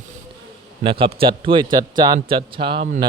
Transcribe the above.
นะครับ จัดถ้วยจัดจานจัดชามนะ